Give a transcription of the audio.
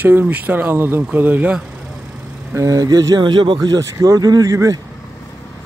Çevirmişler anladığım kadarıyla. Gece mece bakacağız. Gördüğünüz gibi.